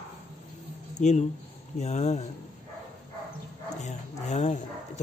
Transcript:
Yun, oh. Yan. Ayan, yan. Ito.